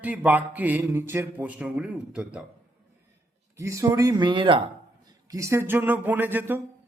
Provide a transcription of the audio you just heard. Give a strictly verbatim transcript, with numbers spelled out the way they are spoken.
একটি বাক্যে নিচের প্রশ্নগুলির উত্তর দাও। কিশোরী মেয়েরা কিসের জন্য বনে যেত?